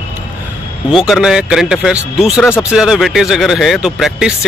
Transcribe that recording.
वो करना है करंट अफेयर्स। दूसरा सबसे ज़्यादा वेटेज अगर है तो प्रैक्टिस।